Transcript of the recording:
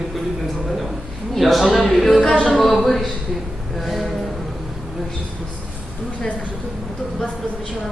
Відповідним завданням. Ні, Я ж але можна було вирішити в інший спосіб. Можна я скажу, тут у вас прозвучала